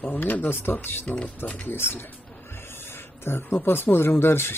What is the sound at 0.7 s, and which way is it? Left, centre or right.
Speech, left.